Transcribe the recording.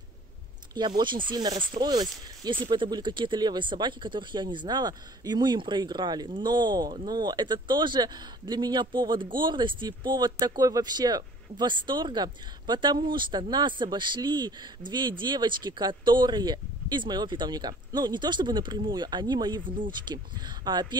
Я бы очень сильно расстроилась, если бы это были какие-то левые собаки, которых я не знала, и мы им проиграли. Но это тоже для меня повод гордости и повод такой вообще восторга, потому что нас обошли две девочки, которые из моего питомника. Ну, не то чтобы напрямую, они мои внучки.